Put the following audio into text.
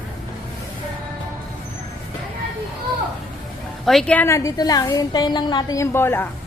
Oy, kaya na, dito lang. Hintayin lang natin yung bola.